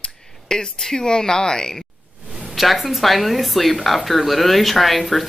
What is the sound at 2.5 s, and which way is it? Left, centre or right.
Speech, centre.